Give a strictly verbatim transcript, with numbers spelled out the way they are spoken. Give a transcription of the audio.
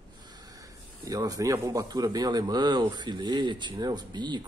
E elas vêm a bombatura bem alemã, o filete, né, os bicos.